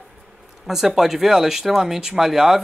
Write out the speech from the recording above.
Você pode ver, ela é extremamente maleável.